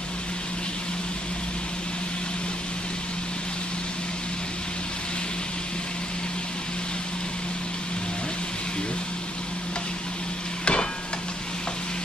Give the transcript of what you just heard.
All right, cheers.